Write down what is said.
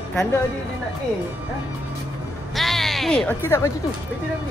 Kanda dia nak ni. Ha? Ni, okey tak baju tu? Baju dah beli.